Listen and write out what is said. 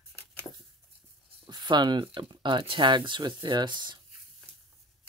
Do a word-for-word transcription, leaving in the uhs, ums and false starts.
Fun uh, tags with this.